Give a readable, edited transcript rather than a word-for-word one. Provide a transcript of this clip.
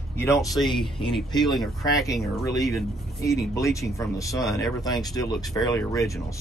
You don't see any peeling or cracking or really even any bleaching from the sun. Everything still looks fairly original.